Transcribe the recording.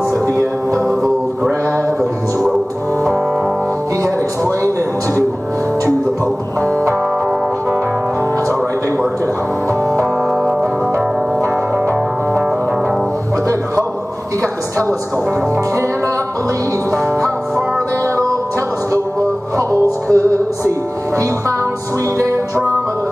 At the end of old gravity's rope, he had explaining to do to the Pope. That's all right, they worked it out. But then Hubble, he got this telescope, and he cannot believe how far that old telescope of Hubble's could see. He found sweet Andromeda.